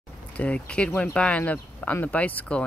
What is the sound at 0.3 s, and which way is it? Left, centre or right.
Speech, centre.